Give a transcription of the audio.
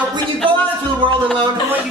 When you go out into the world alone, I want you